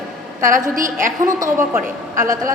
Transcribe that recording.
তারা যদি এখনও তওবা করে, আল্লাহ তাআলা।